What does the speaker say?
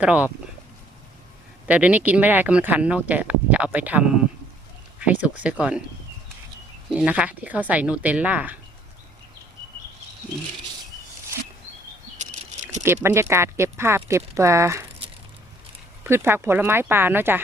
กรอบ แต่เดี๋ยวนี้กินไม่ได้ก็มันคันนอกจากจะเอาไปทำให้สุกเสียก่อน นี่นะคะ ที่เขาใส่นูเทลล่า เก็บบรรยากาศเก็บภาพเก็บ พืชผักผลไม้ป่าเนาะจ้ะ